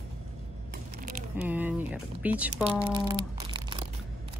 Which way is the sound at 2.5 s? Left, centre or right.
Centre.